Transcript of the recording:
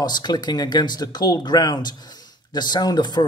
Clicking against the cold ground, the sound of fur.